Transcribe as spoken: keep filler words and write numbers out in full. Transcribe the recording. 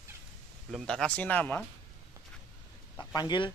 Belum tak kasih nama, tak panggil.